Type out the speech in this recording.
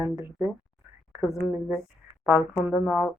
Kızım dedi balkondan al.